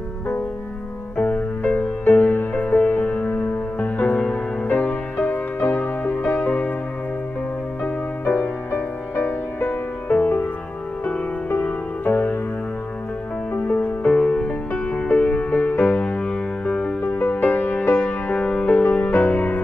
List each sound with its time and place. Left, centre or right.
1.1 s music: centre
1.6 s music: left; by 6.6 s centre
7.8 s music: left
12.0 s music: left
13.5 s music: left